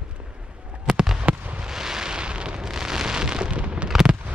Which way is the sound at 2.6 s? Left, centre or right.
Centre.